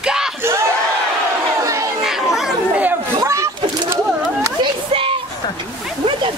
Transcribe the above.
She said, with the